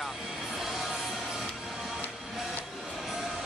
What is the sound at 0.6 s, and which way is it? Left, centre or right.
Music, centre.